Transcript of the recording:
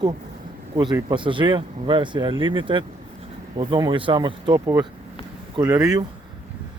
В кузові пасажир, версія Limited, в одному із самих топових кольорів.